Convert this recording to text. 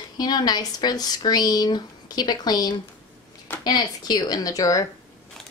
You know, nice for the screen. Keep it clean. And it's cute in the drawer.